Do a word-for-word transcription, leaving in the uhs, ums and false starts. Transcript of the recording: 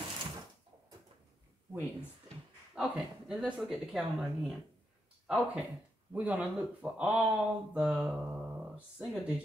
Wednesday. Okay, and let's look at the calendar again. Okay, we're gonna look for all the single digit.